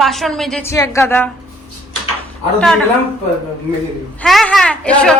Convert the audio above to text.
বাসন মেজেছি এক গাদা। আরো দিয়ে গেলাম, মেজে দিও। হ্যাঁ হ্যাঁ, এসো।